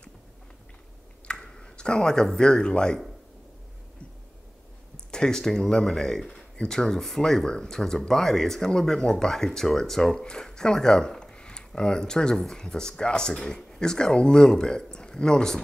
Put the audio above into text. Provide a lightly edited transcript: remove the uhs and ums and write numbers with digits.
It's kind of like a very light tasting lemonade in terms of flavor, in terms of body. It's got a little bit more body to it. So it's kind of like a, in terms of viscosity, it's got a little bit noticeable.